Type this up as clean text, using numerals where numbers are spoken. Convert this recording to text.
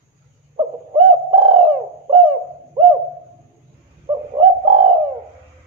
(no speech)